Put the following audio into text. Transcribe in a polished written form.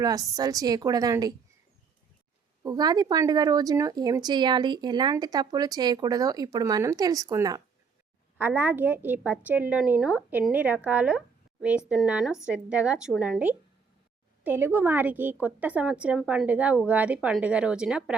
అస్సలు చేయకూడదండి. ఉగాది పండుగ రోజును ఏం చేయాలి, ఎలాంటి తప్పులు చేయకూడదో ఇప్పుడు మనం తెలుసుకుందాం. అలాగే ఈ పచ్చడిలో నేను ఎన్ని రకాలు వేస్తున్నానో శ్రద్ధగా చూడండి. తెలుగు వారికి కొత్త సంవత్సరం పండుగ ఉగాది పండుగ రోజున.